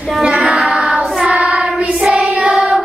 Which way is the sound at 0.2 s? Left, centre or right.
Centre.